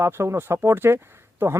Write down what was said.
આપ સૌનો સપોર્ટ છે. તો.